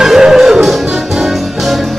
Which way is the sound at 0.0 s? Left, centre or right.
Centre.